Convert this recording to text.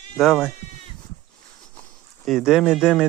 Давай. Ідем, ідем.